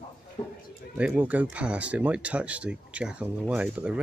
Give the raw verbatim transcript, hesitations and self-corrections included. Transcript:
It will go past. It might touch the jack on the way, but the